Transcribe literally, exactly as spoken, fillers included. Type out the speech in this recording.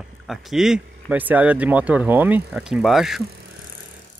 Aqui vai ser a área de motorhome, aqui embaixo.